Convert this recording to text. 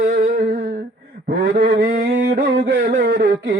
പുതുവീടുകളൊരുക്കി.